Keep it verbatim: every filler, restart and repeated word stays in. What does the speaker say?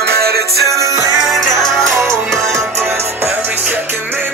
Headed to the land, I hold my breath. Every second.